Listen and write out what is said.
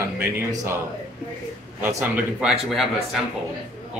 On the menu, so that's what I'm looking for. Actually, we have a sample.